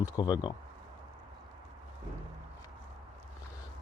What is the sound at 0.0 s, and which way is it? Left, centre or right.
Speech, centre.